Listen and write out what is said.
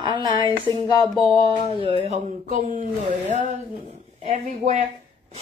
Lai, Singapore, rồi Hồng Kông, rồi everywhere.